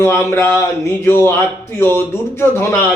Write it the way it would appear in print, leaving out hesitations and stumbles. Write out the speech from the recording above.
আমরা নিজ আত্মীয় দুর্যোধনা।